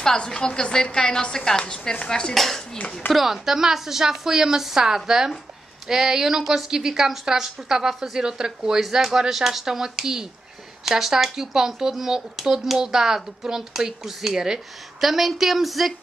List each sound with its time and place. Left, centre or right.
0.0 s a woman's voice: centre
2.3 s a woman's voice: centre
3.1 s speech: centre